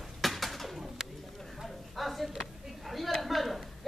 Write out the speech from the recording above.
Ah, cierto. Arriba las manos.